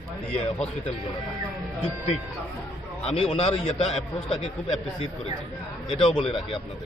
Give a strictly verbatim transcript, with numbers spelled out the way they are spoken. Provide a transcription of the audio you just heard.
ইয়ে হসপিটালগুলো যুক্তিক। আমি ওনার ইয়েটা, অ্যাপ্রোচটাকে খুব অ্যাপ্রিসিয়েট করেছি, এটাও বলে রাখি আপনাদের।